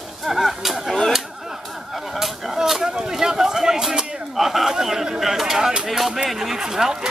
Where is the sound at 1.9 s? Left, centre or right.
Centre; by 3.8 s right.